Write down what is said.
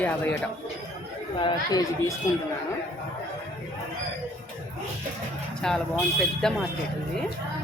50 అట కేజీ తీసుకుంటున్నాను. చాలా బాగుంది, పెద్ద మార్కెట్ ఇది.